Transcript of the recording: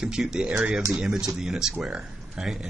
Compute the area of the image of the unit square, right?